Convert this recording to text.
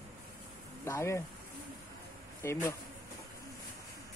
Đã ghê. Chạy mượt.